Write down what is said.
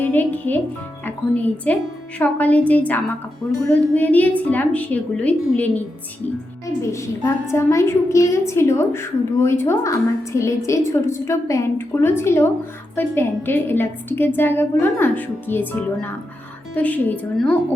রেখে এখন এই যে সকালে যে জামা কাপড়গুলো ধুয়ে দিয়েছিলাম সেগুলোই তুলে নিচ্ছি। তাই বেশিরভাগ জামাই শুকিয়ে গেছিলো, শুধু ওই যে আমার ছেলের যে ছোটো ছোটো প্যান্টগুলো ছিল ওই প্যান্টের এলাস্টিকের জায়গাগুলো না শুকিয়েছিল না, তো সেই জন্য।